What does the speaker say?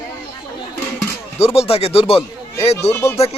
দুর্বল থাকে, দুর্বল। এই দুর্বল থাকলে।